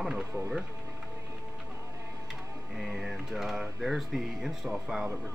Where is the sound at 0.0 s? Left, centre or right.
Centre.